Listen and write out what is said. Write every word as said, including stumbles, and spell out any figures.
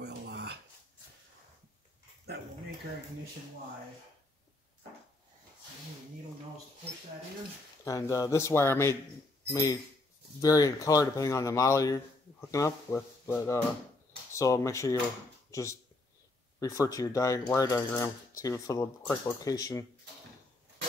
We'll, uh, that will make our ignition live. I need a needle nose to push that in. And uh, this wire may, may vary in color depending on the model you're hooking up with, but uh, so make sure you just refer to your di wire diagram to for the correct location.